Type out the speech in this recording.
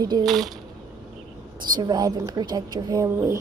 To do to survive and protect your family.